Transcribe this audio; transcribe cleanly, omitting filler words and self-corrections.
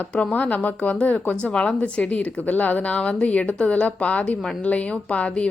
அப்புறமா நமக்கு வந்து கொஞ்சம் வளர்ந்த செடி இருக்குதுல்ல, அது நான் வந்து எடுத்ததில் பாதி மண்ணிலையும் பாதி